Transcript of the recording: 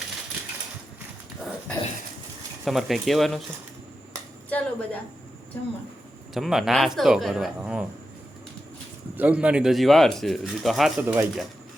તમારે કંઈ કહેવાનું છે? ચાલો બધા જમવા. જમવા, નાસ્તો કરવા. હા, જમવાની તો હજી વાર છે, હજી તો 7 જ વાગ્યા.